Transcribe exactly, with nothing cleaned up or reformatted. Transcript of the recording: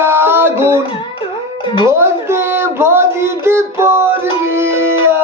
আগুন, ভজতে ভজিতে পড়বি।